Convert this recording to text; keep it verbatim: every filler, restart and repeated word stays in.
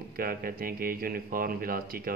क्या कहते हैं कि यूनिफॉर्म वेलोसिटी का।